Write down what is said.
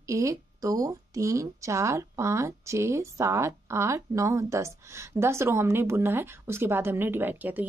1 2 3 4 5 6 7 8 9 10, 10 रो हमने बुनना है। उसके बाद हमने डिवाइड किया। तो।